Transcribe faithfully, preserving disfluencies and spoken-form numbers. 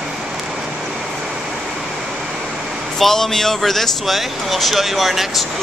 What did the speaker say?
Follow me over this way and we'll show you our next